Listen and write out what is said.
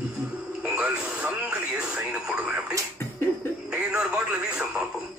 உங்கள் சங்கிலிய சைனு போடுவேன். அப்படி இன்னொரு பாட்டில் வீசம் பார்ப்போம்.